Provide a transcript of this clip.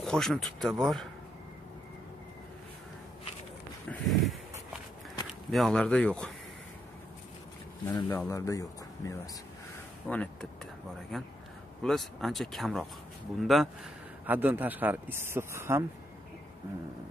Qo'shni tupda bor. Bu yoqlarda yo'q. Mana bu yoqlarda yo'q mevasi. 17 ta bor ekan. Xullas, ancha kamroq. Bunda haddan tashqari issiq ham.